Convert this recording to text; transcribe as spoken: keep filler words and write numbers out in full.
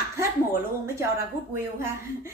Hết mùa luôn mới cho ra Goodwill ha.